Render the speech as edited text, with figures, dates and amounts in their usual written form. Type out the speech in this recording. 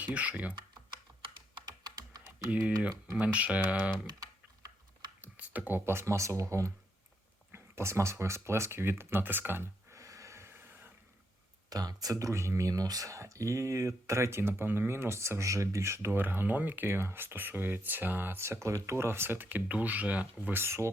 Тихішою і менше такого пластмасових сплесків від натискання. Так, це другий мінус. І третій, напевно, мінус, це вже більш до ергономіки стосується. Ця клавіатура все-таки дуже висока.